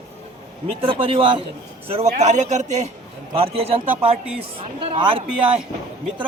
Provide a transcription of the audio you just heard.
मित्रपरिवार, सर्व कार्यकर्ते, Bharatiya Janata party, RPI मित्र.